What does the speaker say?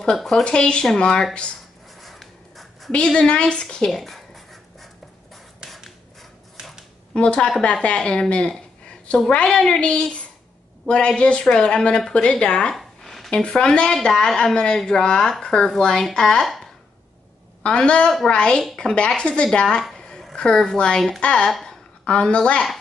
Put quotation marks, be the nice kid. And we'll talk about that in a minute. So right underneath what I just wrote, I'm going to put a dot. And from that dot, I'm going to draw a curved line up on the right, come back to the dot, curved line up on the left.